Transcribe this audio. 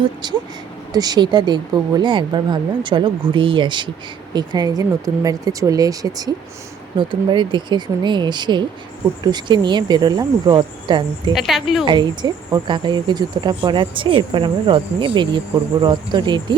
হচ্ছে, তো সেটা দেখবো বলে একবার ভাবলাম চলো ঘুরেই আসি। এখানে যে নতুন বাড়িতে চলে এসেছি। নতুন বাড়ি দেখে শুনে এসেই কুট্টুসকে নিয়ে বেরোলাম রথ টানতে। আর এই যে ওর কাকাই ওকে জুতোটা পরাচ্ছে, এরপর আমরা রথ নিয়ে বেরিয়ে পড়বো। রথ তো রেডি।